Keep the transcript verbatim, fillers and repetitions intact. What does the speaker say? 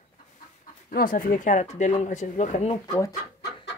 Nu o să fie chiar atât de lung acest vlog, că nu pot.